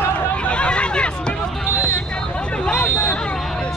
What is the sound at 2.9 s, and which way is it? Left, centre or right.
Hubbub, left.